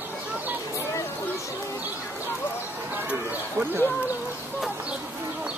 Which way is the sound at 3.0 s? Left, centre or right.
Right.